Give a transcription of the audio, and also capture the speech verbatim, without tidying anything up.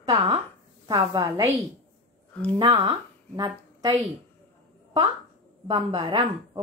த தவளை, ந நத்தை, ப பம்பரம்.